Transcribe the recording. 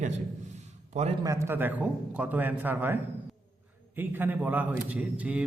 ঠিক আছে, পরের ম্যাথটা দেখো কত অ্যান্সার হয়। এইখানে বলা হয়েছে যে